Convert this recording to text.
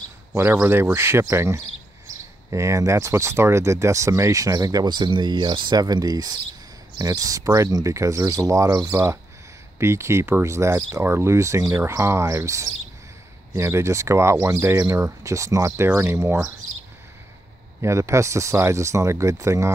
Whatever they were shipping. And that's what started the decimation. I think that was in the 70s. And it's spreading because there's a lot of beekeepers that are losing their hives. You know, they just go out one day and they're just not there anymore. Yeah, the pesticides is not a good thing.